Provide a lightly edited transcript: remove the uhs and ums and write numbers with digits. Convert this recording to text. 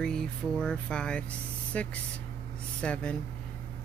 3, 4, 5, 6, 7,